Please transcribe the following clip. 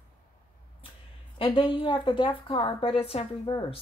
And then you have the Death card, but it's in reverse.